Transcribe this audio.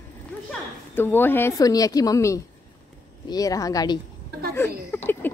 तो वो है सोनिया की मम्मी. ये रहा गाड़ी.